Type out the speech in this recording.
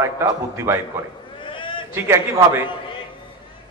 একটা বুদ্ধি বাইর করে। ঠিক একইভাবে।